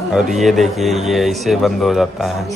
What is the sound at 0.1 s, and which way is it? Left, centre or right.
Speech, centre.